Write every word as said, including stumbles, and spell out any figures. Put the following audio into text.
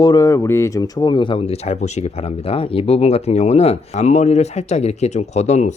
이거를 우리 좀 초보 미용사분들이 잘 보시길 바랍니다. 이 부분 같은 경우는 앞머리를 살짝 이렇게 좀 걷어 놓으세요.